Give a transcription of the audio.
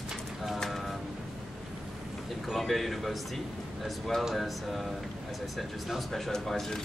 In Columbia University, as well as I said just now, special advisor